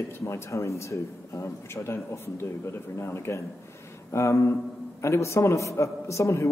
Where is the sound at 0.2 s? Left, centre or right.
Left.